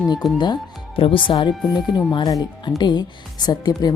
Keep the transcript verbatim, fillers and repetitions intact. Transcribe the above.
నీకుందా? ప్రభు సారూప్యంలోకి నువ్వు మారాలి. అంటే సత్యప్రేమ.